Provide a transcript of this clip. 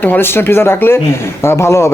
Holstein Friesian রাখলে ভালো হবে।